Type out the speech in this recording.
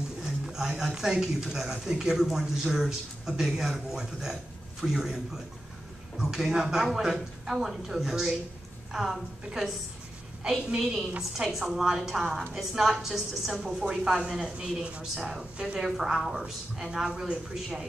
And I thank you for that. I think everyone deserves a big attaboy for that, for your input. Okay, now back. I wanted to agree, because 8 meetings takes a lot of time. It's not just a simple 45-minute meeting or so. They're there for hours, and I really appreciate